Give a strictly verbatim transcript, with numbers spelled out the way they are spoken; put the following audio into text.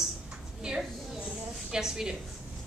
Here? Yes. Yes, we do.